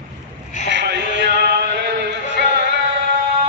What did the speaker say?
حي على الفلاح.